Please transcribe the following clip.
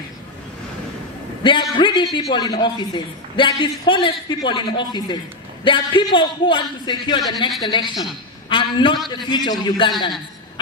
There are greedy people in offices. There are dishonest people in offices. There are people who want to secure the next election and not the future of Ugandans.